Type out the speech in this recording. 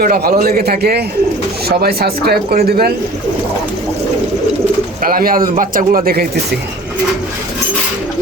ভিডিওটা ভালো লেগে থাকে সবাই সাবস্ক্রাইব করে দিবেন। তাহলে আমি আজ বাচ্চাগুলো দেখাইতেছি।